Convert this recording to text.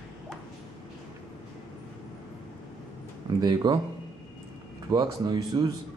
And there you go, it works, no issues.